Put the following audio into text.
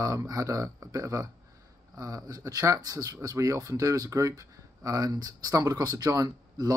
Had a bit of a chat, as we often do as a group, and stumbled across a giant